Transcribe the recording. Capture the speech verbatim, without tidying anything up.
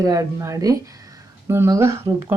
Add ಮಾಡಿ ನುಣ್ಣಗೆ ರುಬ್ಕೊಂಡು.